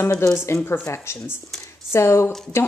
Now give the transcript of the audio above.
Some of those imperfections. So don't